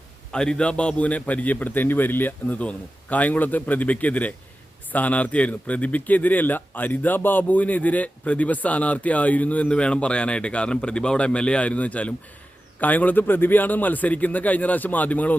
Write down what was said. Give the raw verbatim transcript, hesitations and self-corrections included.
അരിത ബാബുവിനെ പരിചയപ്പെടുത്തേണ്ടി വരില്ല എന്ന് തോന്നുന്നു. കായംകുളത്ത് പ്രതിഭയ്ക്കെതിരെ സ്ഥാനാർത്ഥിയായിരുന്നു. പ്രതിഭയ്ക്കെതിരെയല്ല, അരിത ബാബുവിനെതിരെ പ്രതിഭ സ്ഥാനാർത്ഥിയായിരുന്നു എന്ന് വേണം പറയാനായിട്ട്. കാരണം പ്രതിഭ അവിടെ M L A ആയിരുന്നു വെച്ചാലും കായംകുളത്ത് പ്രതിഭയാണ് മത്സരിക്കുന്ന. കഴിഞ്ഞ പ്രാവശ്യം മാധ്യമങ്ങൾ.